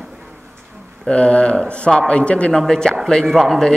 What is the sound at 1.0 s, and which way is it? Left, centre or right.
Speech, left.